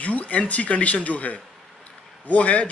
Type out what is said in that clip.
UNC condition जो है वो है।